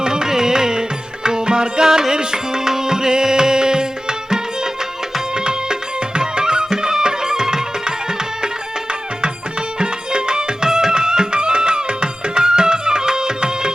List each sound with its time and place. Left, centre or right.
0.0 s music: right